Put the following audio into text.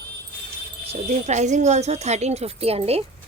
So దీని pricing also 1350 అండి.